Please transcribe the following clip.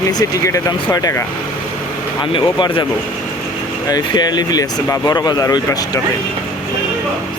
নিচে টিকিটের দাম 6 টাকা। আমি ওপার যাব, এই ফেয়ারলি ভিলেজ বা বড় বাজার ওই পাশটাতে।